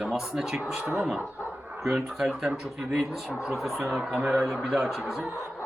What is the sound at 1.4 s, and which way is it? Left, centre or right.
Bow-wow, right.